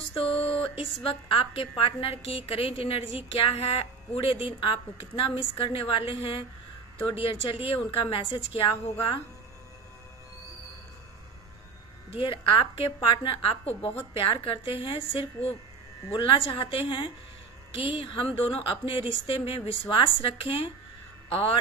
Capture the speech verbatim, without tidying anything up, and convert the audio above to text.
दोस्तों, इस वक्त आपके पार्टनर की करेंट एनर्जी क्या है, पूरे दिन आपको कितना मिस करने वाले हैं। तो डियर चलिए उनका मैसेज क्या होगा। डियर आपके पार्टनर आपको बहुत प्यार करते हैं, सिर्फ वो बोलना चाहते हैं कि हम दोनों अपने रिश्ते में विश्वास रखें और।